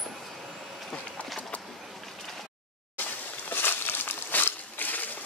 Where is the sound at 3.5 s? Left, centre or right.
Left.